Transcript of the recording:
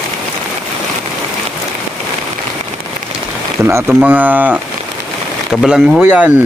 Iton aton mga kabalanghoyan.